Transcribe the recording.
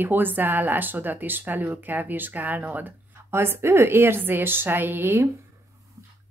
Hozzáállásodat is felül kell vizsgálnod. Az ő érzései.